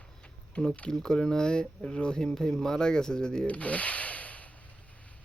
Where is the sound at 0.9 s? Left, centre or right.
Centre.